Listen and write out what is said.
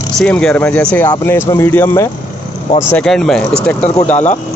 Same gear में, जैसे आपने इसमें मीडियम में और सेकंड में इस ट्रैक्टर को डाला।